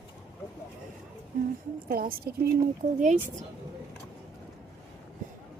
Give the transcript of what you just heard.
Plastic മീൻ നോക്കൂ guys.